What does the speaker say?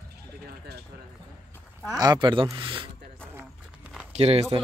Ah, perdón. Quiere estar.